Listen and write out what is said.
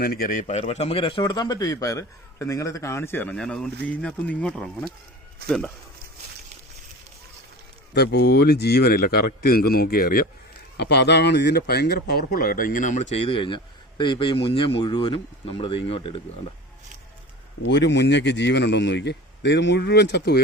എനിക്കറിയാം ഈ പയർ, പക്ഷെ നമുക്ക് രക്ഷപ്പെടുത്താൻ പറ്റും ഈ പയർ. പക്ഷെ നിങ്ങളിത് കാണിച്ചു തരണം. ഞാൻ അതുകൊണ്ട് ഇതിനകത്തുനിന്ന് ഇങ്ങോട്ടിറങ്ങണേ. ഇതുണ്ടോ, പോലും ജീവനില്ല. കറക്റ്റ് നിങ്ങൾക്ക് നോക്കിയാൽ അറിയാം. അപ്പോൾ അതാണ് ഇതിന്റെ ഭയങ്കര പവർഫുള്ളാണ് കേട്ടോ. ഇങ്ങനെ നമ്മൾ ചെയ്ത് കഴിഞ്ഞാൽ ഇപ്പോൾ ഈ മുഞ്ഞ മുഴുവനും നമ്മളിത് ഇങ്ങോട്ട് എടുക്കുക. കണ്ടോ, ഒരു മുഞ്ഞയ്ക്ക് ജീവനുണ്ടോന്ന് നോക്കി. ഇത് മുഴുവൻ ചത്തുപോയി.